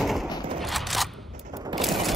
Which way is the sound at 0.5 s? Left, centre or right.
Centre.